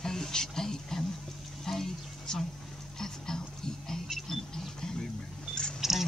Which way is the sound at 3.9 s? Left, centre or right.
Centre.